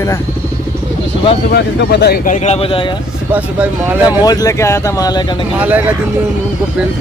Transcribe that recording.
ना। सुबह सुबह किसको पता है गाड़ी खराब हो जाएगा। सुबह सुबह महालय मौज लेके आया था महालय करने के लिए। महालय का दिन उनको।